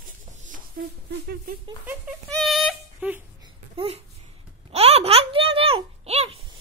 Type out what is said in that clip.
आ भाग जा।